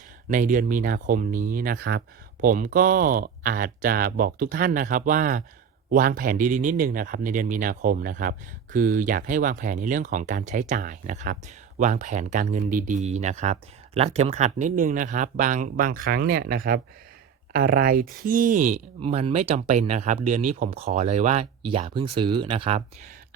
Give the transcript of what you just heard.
ในเดือนมีนาคมนี้นะครับ ผมก็อาจจะบอกทุกท่านนะครับว่าวางแผนดีๆนิดนึงนะครับในเดือนมีนาคมนะครับ คืออยากให้วางแผนในเรื่องของการใช้จ่ายนะครับ วางแผนการเงินดีๆนะครับ รัดเข็มขัดนิดนึงนะครับ บางครั้งเนี่ยนะครับ อะไรที่มันไม่จำเป็นนะครับ เดือนนี้ผมขอเลยว่าอย่าเพิ่งซื้อนะครับ